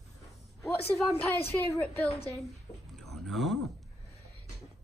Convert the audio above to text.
What's a vampire's favourite building? Don't know.